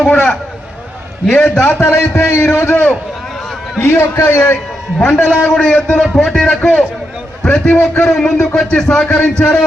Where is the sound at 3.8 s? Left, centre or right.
Left.